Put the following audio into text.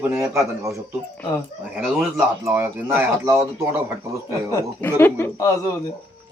पण एका हाताने खाऊ शकतो. हा. पण ह्याला दोन्हीच हात लावायला लागते. नाही हात लावा तर तोंडा फटका बसतोय गरम गरम. असं होते.